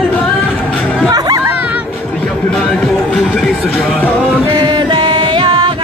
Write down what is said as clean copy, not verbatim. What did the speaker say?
내 옆에만 꼭 붙어 있어줘. 그대여.